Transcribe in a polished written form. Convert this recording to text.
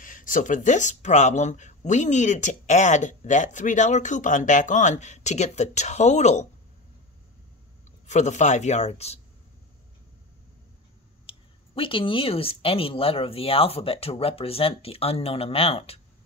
So for this problem, we needed to add that $3 coupon back on to get the total for the 5 yards. We can use any letter of the alphabet to represent the unknown amount.